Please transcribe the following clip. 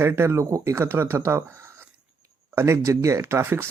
ઠેર ઠેર લોકો એકત્ર થતા અનેક જગ્યાએ ટ્રાફિક.